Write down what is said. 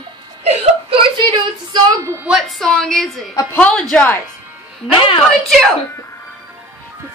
Of course we know it's a song, but what song is it? Apologize! Now! I will punch you!